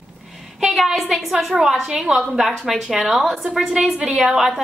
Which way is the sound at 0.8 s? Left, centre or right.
Centre.